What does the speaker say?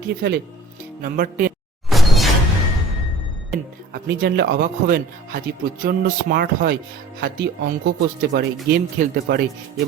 ফেলে। নাম্বার 10, আপনি জানলে অবাক হবেন, হাতি প্রচণ্ড স্মার্ট হয়। হাতি অঙ্ক কষতে পারে, গেম খেলতে পারে।